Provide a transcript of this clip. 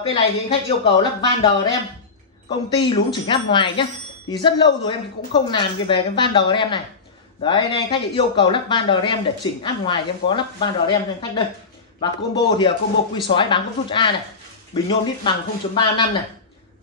Cái này thì anh khách yêu cầu lắp van đờ rem công ty lúm chỉnh áp ngoài nhé. Thì rất lâu rồi em cũng không làm cái về cái van đờ rem này. Đấy, nên anh khách yêu cầu lắp van đờ rem để chỉnh áp ngoài thì em có lắp van đờ rem cho anh khách đây. Và combo thì combo quy sói bán công suất A này, bình nhôm lít bằng 0.35 này.